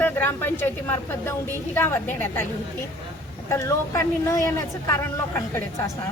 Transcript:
ग्रामपंचायतीमार्फत दौंडी ही गावात देण्यात आली होती. तर लोकांनी न येण्याचं कारण लोकांकडेच असणार.